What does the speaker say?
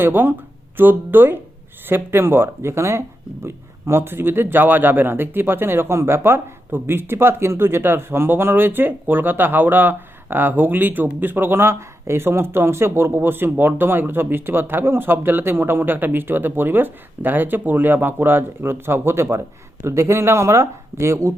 এবং 14ই সেপ্টেম্বর, যেখানে মৎস্যজীবীদের যাওয়া যাবে না। দেখতেই পাচ্ছেন এরকম ব্যাপার। তো বৃষ্টিপাত কিন্তু যেটার সম্ভাবনা রয়েছে কলকাতা, হাওড়া, হুগলি, 24 পরগনা এই সমস্ত অংশে, পূর্ব পশ্চিম বর্ধমান, এগুলো সব বৃষ্টিপাত থাকবে এবং সব জেলাতেই মোটামুটি একটা বৃষ্টিপাতের পরিবেশ দেখা যাচ্ছে। পুরুলিয়া, বাঁকুড়া এগুলো সব হতে পারে। তো দেখে নিলাম আমরা যে।